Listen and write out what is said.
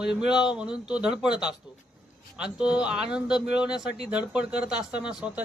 म्हणजे मिळावा म्हणून तो धडपडत असतो आणि तो आनंद मिळवण्यासाठी धडपड करत असताना स्वतः.